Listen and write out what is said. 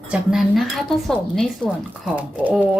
จากนั้นนะคะผสมในส่วนของโอ๊